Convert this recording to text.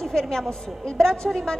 Ci fermiamo su, il braccio rimane.